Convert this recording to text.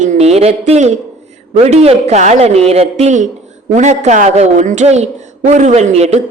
நேரத்தில், விடிய கால நேரத்தில் உனக்காக ஒன்றை ஒருவன்.